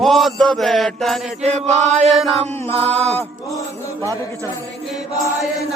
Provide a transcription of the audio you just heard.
ముద్దు పెట్టనికి బాయనమ్మ.